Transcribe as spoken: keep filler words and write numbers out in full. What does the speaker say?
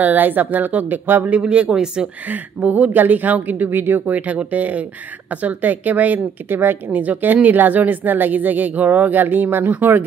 ৰাইজ, আপোনালোকক দেখুওৱা বুলি বুলিয়ে কৰিছোঁ। বহুত গালি খাওঁ কিন্তু ভিডিঅ' কৰি থাকোঁতে। আচলতে একেবাৰে কেতিয়াবা নিজকে নিলাজৰ নিচিনা লাগি যায়গৈ, ঘৰৰ গালি, মানুহৰ।